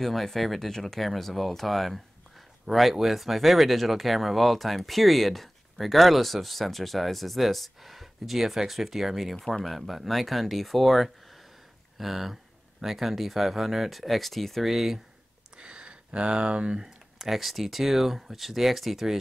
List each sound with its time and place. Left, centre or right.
0.0 s speech: centre
15.5 s a sound: right
16.8 s speech: centre